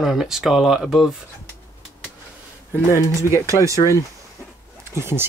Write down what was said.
Panoramic skylight above, and then as we get closer in, you can see